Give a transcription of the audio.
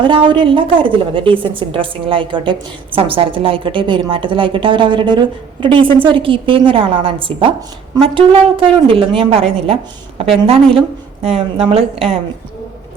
അവർ ആ ഒരു എല്ലാ കാര്യത്തിലും, അത് ഡീസൻസി ഡ്രസ്സിങ്ങിലായിക്കോട്ടെ, സംസാരത്തിലായിക്കോട്ടെ, പെരുമാറ്റത്തിലായിക്കോട്ടെ, അവരവരുടെ ഒരു ഡീസൻസി അവർ കീപ്പ് ചെയ്യുന്ന ഒരാളാണ് അൻസിബ. മറ്റുള്ള ആൾക്കാരുണ്ടില്ലെന്ന് ഞാൻ പറയുന്നില്ല. അപ്പോൾ എന്താണെങ്കിലും നമ്മൾ.